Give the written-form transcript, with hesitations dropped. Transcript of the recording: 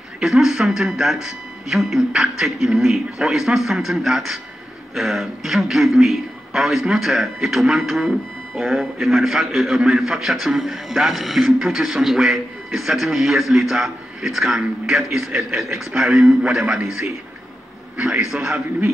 It's not something that you impacted in me, or it's not something that you gave me, or it's not a tomato or a manufactured thing that if you put it somewhere, a certain years later, it can get its expiring whatever they say. I still have in me.